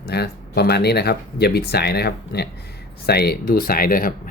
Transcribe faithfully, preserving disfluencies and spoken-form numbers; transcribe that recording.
นะประมาณนี้นะครับ อย่าบิดสายนะครับเนี่ยใส่ดูสายด้วยครับ